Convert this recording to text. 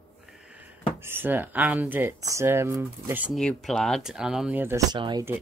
So, and it's this new plaid, and on the other side